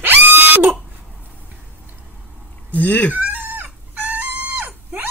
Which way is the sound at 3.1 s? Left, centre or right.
Right.